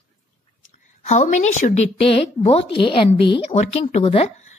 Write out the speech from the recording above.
How many should it take both A and B working together?